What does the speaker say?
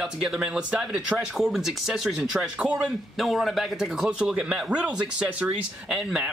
Together, man. Let's dive into Trash Corbin's accessories and Trash Corbin. Then we'll run it back and take a closer look at Matt Riddle's accessories and Matt